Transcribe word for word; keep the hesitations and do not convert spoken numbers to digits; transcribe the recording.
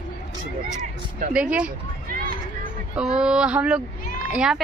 देखिए वो हम लोग यहाँ पे।